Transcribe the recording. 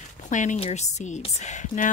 Planting your seeds. Now,